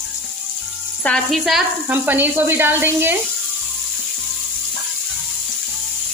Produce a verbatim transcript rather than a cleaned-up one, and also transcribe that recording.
साथ ही साथ हम पनीर को भी डाल देंगे।